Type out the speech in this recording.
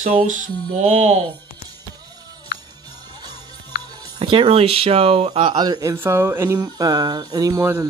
So small. I can't really show other info any more than